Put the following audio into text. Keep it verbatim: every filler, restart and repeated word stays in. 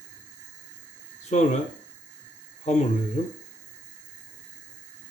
Sonra hamurluyorum.